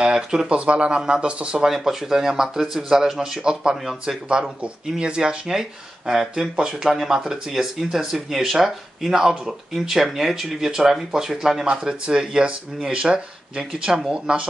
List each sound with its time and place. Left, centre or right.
0.0 s speech: centre
1.7 s speech: centre
11.6 s speech: centre